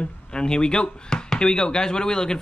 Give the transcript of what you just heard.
And here we go. Here we go, guys. What are we looking